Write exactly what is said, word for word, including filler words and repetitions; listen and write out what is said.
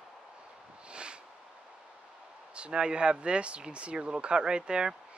So now you have this. You can see your little cut right there.